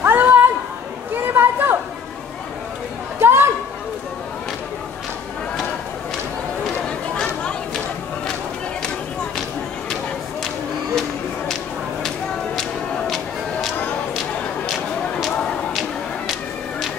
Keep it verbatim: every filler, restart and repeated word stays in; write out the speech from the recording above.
Haluan, kiri maju. Jalan.